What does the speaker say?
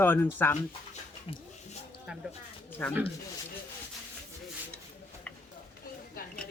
ต่อหนึ่งสาม สามดอก สาม